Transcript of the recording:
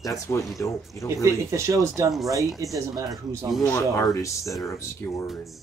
That's what you don't really. If the show is done right, it doesn't matter who's on the show. You want artists that are obscure and.